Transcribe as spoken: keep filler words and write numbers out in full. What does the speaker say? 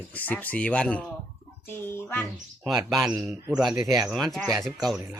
สิบสี่วัน สี่วัน ฮอดบ้านอุดรแท้ๆประมาณสิบแปดสิบเก้านี่ละ